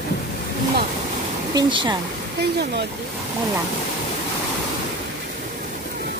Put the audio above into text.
엄마. 펜션. 펜션 어디? 몰라.